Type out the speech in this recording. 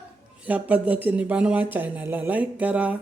या पद्धतीने बनवा. चॅनलला लाईक करा.